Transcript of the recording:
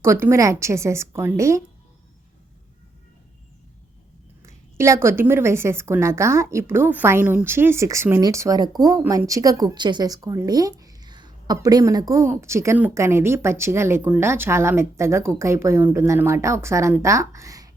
కొత్తిమీర యాడ్ చేసేసుకోండి. ఇలా కొత్తిమీర వేసేసుకున్నాక ఇప్పుడు 5 నుంచి 6 మినిట్స్ వరకు మంచిగా కుక్ చేసేసుకోండి. అప్పుడే మనకు చికెన్ ముక్క అనేది పచ్చిగా లేకుండా చాలా మెత్తగా కుక్ అయిపోయి ఉంటుందన్నమాట. ఒకసారి అంతా